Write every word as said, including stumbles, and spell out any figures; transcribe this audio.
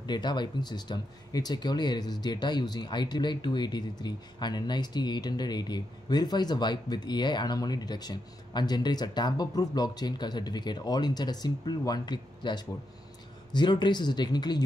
Data wiping system. It securely erases data using I triple E two eighty-three and N I S T eight eighty-eight, verifies the wipe with A I anomaly detection, and generates a tamper-proof blockchain certificate, all inside a simple one-click dashboard. Zerotrace is a technically